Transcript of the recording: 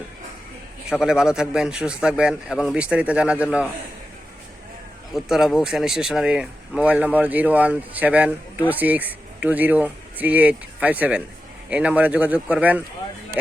সকলে ভালো থাকবেন, সুস্থ থাকবেন এবং বিস্তারিত জানার জন্য Uttara books and stationery, mobile number 01726203857, এই নম্বরে যোগাযোগ করবেন।